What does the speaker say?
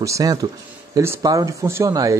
eles param de funcionar.